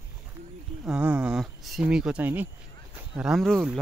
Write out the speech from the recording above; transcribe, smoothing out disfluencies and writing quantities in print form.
सिमीको चाहिँ नि राम्रो।